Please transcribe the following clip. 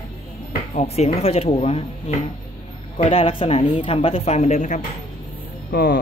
ออกเสียงไม่ค่อยจะถูกนะฮะนี่ก็ได้ลักษณะนี้ทำ butterfly เหมือนเดิมนะครับ ก็